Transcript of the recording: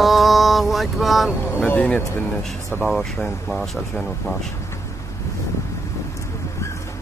الله أكبر. مدينة بنش 27/12/2012.